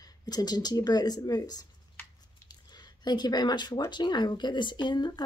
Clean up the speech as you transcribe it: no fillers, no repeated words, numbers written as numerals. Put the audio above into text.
Attention to your bird as it moves. Thank you very much for watching. I will get this in.